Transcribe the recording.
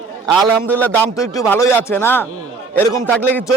আলহামদুলিল্লাহ, দাম তো একটু ভালোই আছে না? এরকম থাকলে কি?